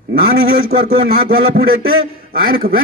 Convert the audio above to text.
నా నియోజకవర్గం నా గొల్లపూడి అంటే ఆయనకు.